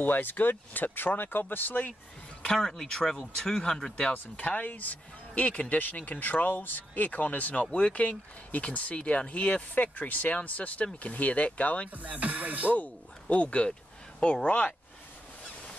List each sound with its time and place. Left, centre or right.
0.0 s speech: left
2.4 s speech: centre
4.1 s speech: left
12.0 s speech: right
12.7 s speech: left